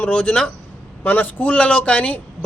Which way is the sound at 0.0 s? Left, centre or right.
Left.